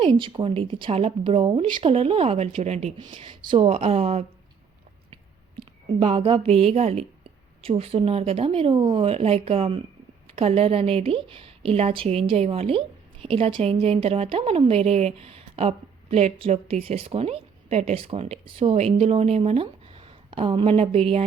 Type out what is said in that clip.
వేయించుకోండి. ఇది చాలా బ్రౌనిష్ కలర్లో రావాలి చూడండి. సో బాగా వేగాలి. చూస్తున్నారు కదా మీరు, లైక్ కలర్ అనేది ఇలా చేంజ్ అవ్వాలి. ఇలా చేంజ్ అయిన తర్వాత మనం వేరే ప్లేట్స్లోకి తీసేసుకొని పెట్టేసుకోండి. సో ఇందులోనే మనం మన బిర్యానీ.